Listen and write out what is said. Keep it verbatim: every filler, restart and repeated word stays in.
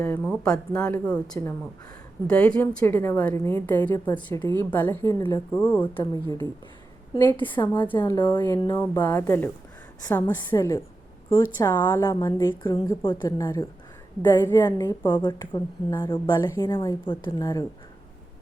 అధ్యాయము పద్నాలుగో వచనము. ధైర్యం చెడిన వారిని ధైర్యపరచుడి, బలహీనులకు ఊతమియ్యుడి. నేటి సమాజంలో ఎన్నో బాధలు, సమస్యలకు చాలామంది కృంగిపోతున్నారు, ధైర్యాన్ని పోగొట్టుకుంటున్నారు, బలహీనమైపోతున్నారు.